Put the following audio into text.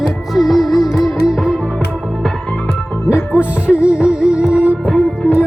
믿고 싶은.